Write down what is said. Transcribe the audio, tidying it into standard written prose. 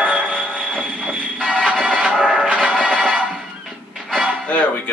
There we go.